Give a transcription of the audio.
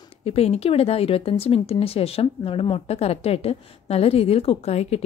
ഇപ്പോൾ എനിക്കിവിടെ ഇതാ 25 മിനിറ്റിന് ശേഷം നമ്മുടെ മുട്ട കറക്റ്റായിട്ട് നല്ല രീതിയിൽ കുക്കായി കിട്ടി.